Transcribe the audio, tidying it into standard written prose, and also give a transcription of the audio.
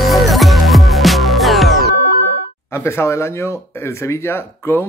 Ha empezado el año el Sevilla con